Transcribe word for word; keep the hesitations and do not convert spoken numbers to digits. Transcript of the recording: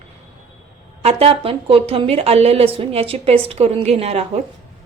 आता आपण कोथिंबीर, आलं, लसूण याची पेस्ट करून घेणार आहोत.